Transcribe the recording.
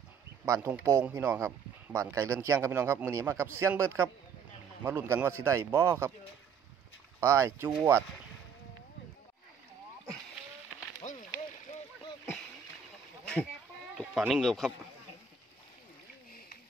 บ้านทุ่งโป่งพี่น้องครับบ้านไก่เรือนเคียงครับพี่น้องครับมื้อนี้มากับเซียนเบิร์ดครับ มาลุ้นกันว่าสิได้บ่ครับ ไปจวด ตกปลานิ่งเงือบครับ